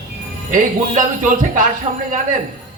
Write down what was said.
এই গুন্ডামি চলছে কার সামনে জানেন?